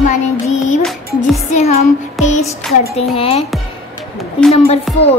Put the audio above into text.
माने जीभ, जिससे हम टेस्ट करते हैं। नंबर 4।